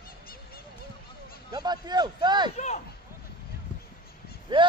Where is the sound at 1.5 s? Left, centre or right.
Centre.